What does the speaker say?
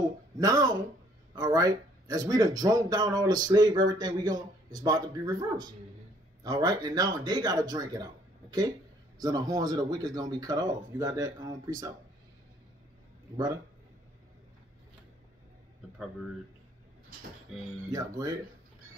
Now, all right, as we done drunk down all the slave, everything we going, it's about to be reversed. All right, and now they got to drink it out. Okay? So the horns of the wicked is going to be cut off. You got that precept, brother? The Proverbs 16. Yeah, go ahead.